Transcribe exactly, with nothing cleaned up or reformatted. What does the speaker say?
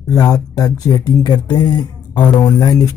रात तक चैटिंग करते हैं और ऑनलाइन।